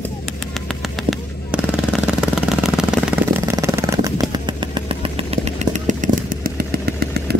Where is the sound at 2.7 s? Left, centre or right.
Centre.